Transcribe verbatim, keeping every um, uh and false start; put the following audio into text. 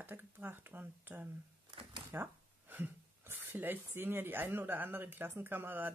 Gebracht und ähm, ja, vielleicht sehen ja die einen oder anderen Klassenkameraden.